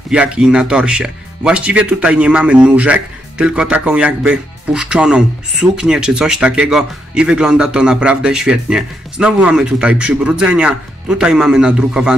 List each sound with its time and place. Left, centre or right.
0.1 s speech: centre